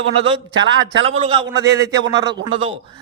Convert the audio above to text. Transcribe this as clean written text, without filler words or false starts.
ఉన్నదో, చలాచలములుగా ఉన్నది ఏదైతే ఉన్నదో.